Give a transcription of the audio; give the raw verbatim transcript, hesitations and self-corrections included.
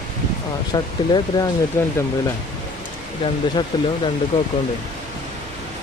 ആ ഷട്ടിൽ എത്രയാണ്? അഞ്ഞൂറ്റി തൊണ്ണൂറ്റൊമ്പത് അല്ലേ? രണ്ട് ഷട്ടിലും രണ്ട് കോക്കും ഉണ്ട്.